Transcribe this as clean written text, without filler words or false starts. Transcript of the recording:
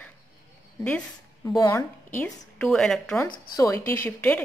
This bond is 2 electrons, so it is shifted.